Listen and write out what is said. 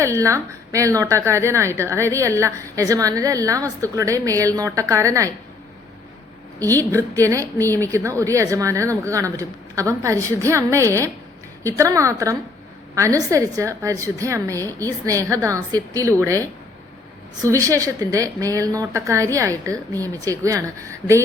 എല്ലാം മേൽനോട്ടക്കാരനായിട്ട്, അതായത് എല്ലാ യജമാനന്റെ എല്ലാ വസ്തുക്കളുടെയും മേൽനോട്ടക്കാരനായി ഈ ഭൃത്യനെ നിയമിക്കുന്ന ഒരു യജമാനനെ നമുക്ക് കാണാൻ പറ്റും. അപ്പം പരിശുദ്ധ അമ്മയെ ഇത്രമാത്രം അനുസരിച്ച പരിശുദ്ധ അമ്മയെ ഈ സ്നേഹദാസ്യത്തിലൂടെ സുവിശേഷത്തിന്റെ മേൽനോട്ടക്കാരിയായിട്ട് നിയമിച്ചേക്കുകയാണ്.